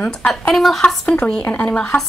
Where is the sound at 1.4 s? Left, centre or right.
Left.